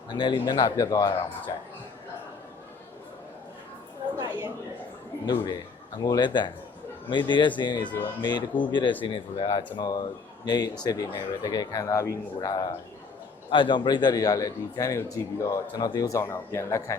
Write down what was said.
နည်းနည်းလေးမျက်နှာပျက်သွားတာတော့မကြိုက် ဟုတ်ကရဲ့ နုတယ်အငိုလဲတန်အမေသေးတဲ့စင်းတွေဆိုအမေတကူဖြစ်တဲ့စင်းတွေဆိုလဲကျွန်တော်မျက်ရည်အစစ်တွေနဲ့ပဲတကယ်ခံစားပြီးငိုထားတာ။အဲအကြောင့်ပရိသတ်တွေကလည်းဒီခန်းတွေကိုကြည့်ပြီးတော့ကျွန်တော်သရုပ်ဆောင်တာကိုပြန်လက်ခံ။